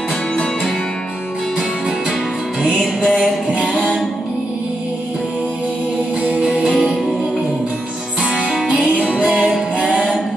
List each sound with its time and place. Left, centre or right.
2.8 s music: centre
3.2 s music: centre
8.2 s music: centre
8.5 s music: centre
8.7 s music: right
9.3 s music: centre